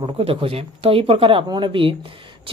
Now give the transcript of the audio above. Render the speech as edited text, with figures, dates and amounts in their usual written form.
ଆପଣଙ୍କୁ ଦେଖଉଛେ। ତ ଏଇ ପ୍ରକାର ଆପଣମାନେ ବି।